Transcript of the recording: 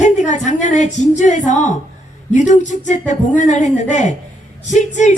캔디가 작년에 진주에서 유등축제 때 공연을 했는데 실질.